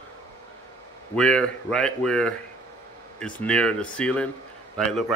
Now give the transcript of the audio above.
Right where it's near the ceiling, like look.